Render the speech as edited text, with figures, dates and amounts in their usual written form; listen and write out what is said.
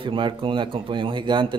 Firmar con una compañía gigante.